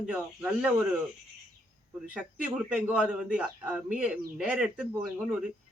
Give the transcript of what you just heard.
கொஞ்சம் நல்ல ஒரு ஒரு சக்தி கொடுப்பேங்கோ, அதை வந்து நேர எடுத்துன்னு போவீங்கன்னு ஒரு.